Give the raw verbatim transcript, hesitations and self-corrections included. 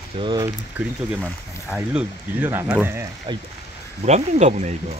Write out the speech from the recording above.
저 그린 쪽에만. 아, 일로 밀려 나가네. 아, 물안개인가 보네 이거.